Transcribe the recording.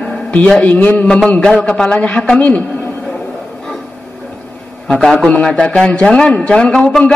Dia ingin memenggal kepalanya Hakam ini. Maka aku mengatakan, jangan, jangan kamu penggal.